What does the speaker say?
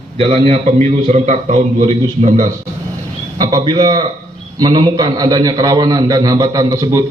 jalannya pemilu serentak tahun 2019. Apabila menemukan adanya kerawanan dan hambatan tersebut,